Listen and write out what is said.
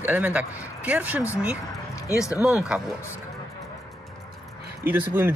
Elementach. Pierwszym z nich jest mąka włoska. I dosypujemy.